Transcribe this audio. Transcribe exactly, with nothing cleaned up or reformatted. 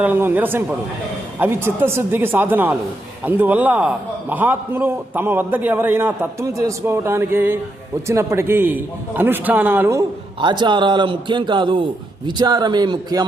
నిరసింపడు. అవి చిత్తశుద్ధికి సాధనాలు. అందువల్ల మహాత్ములు తమ వద్దకు ఎవరైనా తత్వం చేసుకోవటానికి వచ్చినప్పటికీ అనుష్ఠానాలు, ఆచారాలు ముఖ్యం కాదు, విచారమే ముఖ్యం.